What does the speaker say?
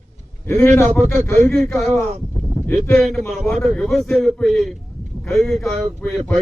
ఎందుకంటే ఆ పక్క కలిగి కాలువ ఎత్తేయంటే మన వాటర్ రివర్స్ అయిపోయి కలిగి కాకపోయే.